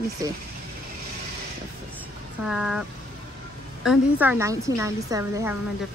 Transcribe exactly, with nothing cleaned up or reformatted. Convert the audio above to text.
Let me see. This is top. And these are nineteen ninety-seven. They have them in different.